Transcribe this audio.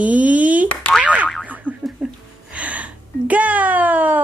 Go!